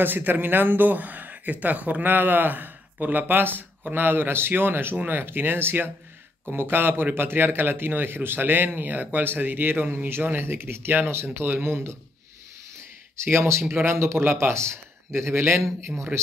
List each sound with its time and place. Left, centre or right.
0.0 s speech: right
13.2 s a man's voice: right
16.1 s speech: right